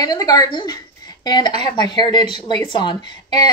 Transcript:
In the garden, and I have my heritage lace on. And